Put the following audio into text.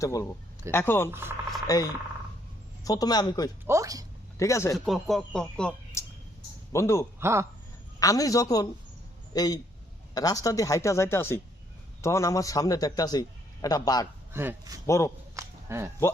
বলবো। এখন এই প্রথমে আমি কই। ওকে। ঠিক আছে? ক ক ক ক। বন্ধু। হ্যাঁ। আমি যখন এই রাস্তা দিয়ে হাইটা যাইতে আসি, তখন আমার সামনে দেখতে আসি একটা বাঘ। হ্যাঁ। বড়। হ্যাঁ।